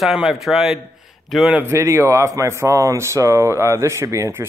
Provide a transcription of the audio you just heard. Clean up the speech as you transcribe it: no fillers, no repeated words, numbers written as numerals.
Time I've tried doing a video off my phone, so this should be interesting.